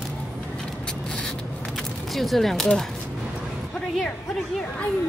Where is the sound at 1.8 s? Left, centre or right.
Centre.